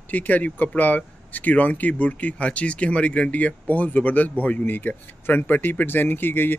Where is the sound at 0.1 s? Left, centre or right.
Left.